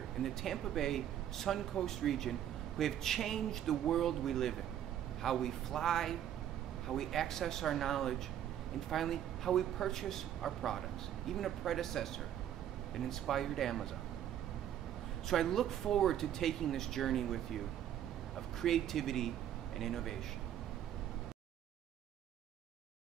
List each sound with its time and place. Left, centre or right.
0.2 s speech: centre
15.2 s a man's voice: centre